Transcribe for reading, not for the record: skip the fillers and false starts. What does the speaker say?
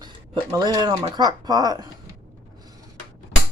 Put my lid on my crock pot.